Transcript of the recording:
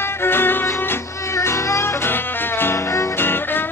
(no speech)